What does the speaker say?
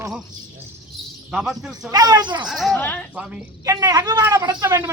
தவத்தில் சுவாமி என்னை அகுமானப்படுத்த வேண்டும்.